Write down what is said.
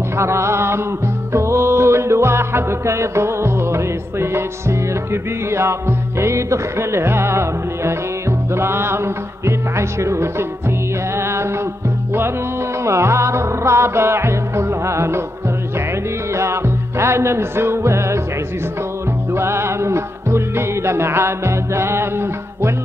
حرام. كل واحد كيدور يصيد شي ركبية يدخلها في ليالي الظلام، يتعشروا 3 أيام والنهار الرابع يقولها نوض ترجع ليا، أنا مزواج عزيز طول الدوام، كل ليلة مع مدام.